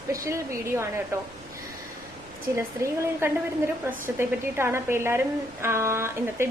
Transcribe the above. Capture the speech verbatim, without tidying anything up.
Special video ആണ് കേട്ടോ. ചില സ്ത്രീകളിൽ കണ്ടുവരുന്നൊരു പ്രശ്നത്തെ പറ്റിയിട്ടാണ്. അപ്പൊ എല്ലാവരും ഇന്നത്തെ